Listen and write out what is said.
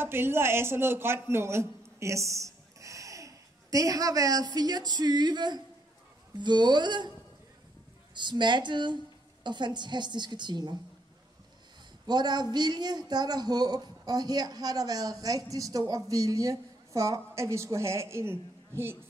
Billeder af sådan noget grønt noget. Yes. Det har været 24 våde, smattede og fantastiske timer. Hvor der er vilje, der er der håb, og her har der været rigtig stor vilje for, at vi skulle have en helt